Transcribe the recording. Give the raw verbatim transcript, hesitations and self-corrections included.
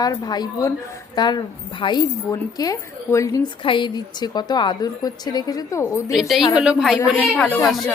ভাই বোন, তার ভাই বোনকে কোল্ড ড্রিঙ্কস খাইয়ে দিচ্ছে, কত আদর করছে দেখেছো তো ওদের। এটাই হলো ভাই বোনের ভালোবাসা।